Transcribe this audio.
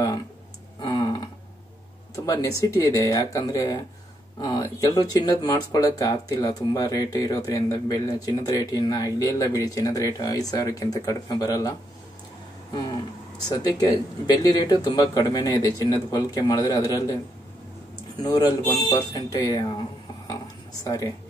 ತುಂಬ ನೆಸಿಟಿ ಇದೆ. ಯಾಕಂದರೆ ಎಲ್ಲರೂ ಚಿನ್ನದ ಮಾಡಿಸ್ಕೊಳ್ಳೋಕೆ ಆಗ್ತಿಲ್ಲ, ತುಂಬ ರೇಟ್ ಇರೋದ್ರಿಂದ. ಬೆಳ್ಳಿ ಚಿನ್ನದ ರೇಟ್ ಇನ್ನು ಇಳಿಯಲ್ಲ ಬಿಡಿ, ಚಿನ್ನದ ರೇಟ್ 5,000ಕ್ಕಿಂತ ಕಡಿಮೆ ಬರಲ್ಲ. ಸದ್ಯಕ್ಕೆ ಬೆಳ್ಳಿ ರೇಟು ತುಂಬ ಕಡಿಮೆನೇ ಇದೆ ಚಿನ್ನದ ಹೋಲಿಕೆ ಮಾಡಿದ್ರೆ. ಅದರಲ್ಲಿ 100ರಲ್ಲಿ 1%, ಸಾರಿ.